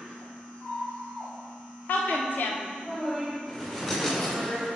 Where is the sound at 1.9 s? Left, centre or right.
Left.